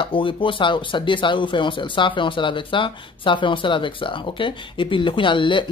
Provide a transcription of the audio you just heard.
O repo, sa, de sa yo fè yon sèl. Sa fè yon sèl avèk sa, sa fè yon sèl avèk sa, ok? Epi, kounye a, lè.